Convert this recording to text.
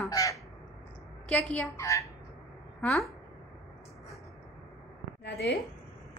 क्या किया? हाँ राधे।